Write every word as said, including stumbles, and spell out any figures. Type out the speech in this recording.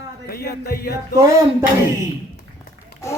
தைய தைய தோம் தை.